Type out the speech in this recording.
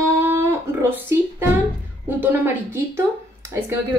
Rosita, un tono amarillito. Ay, es que no quiero.